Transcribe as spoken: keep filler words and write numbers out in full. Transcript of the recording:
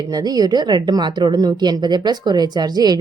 വരുന്നത് ഈ ഒരു റെഡ് മാത്രമേ ഉള്ളൂ. നൂറ്റി എൺപത് plus courier charge.